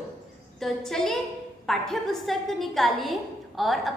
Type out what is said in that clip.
तो चलिए पाठ्य पुस्तक निकालिए और।